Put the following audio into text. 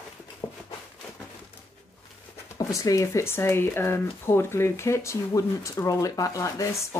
Obviously, if it's a poured glue kit, you wouldn't roll it back like this.